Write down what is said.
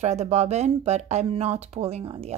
Thread the bobbin, but I'm not pulling on the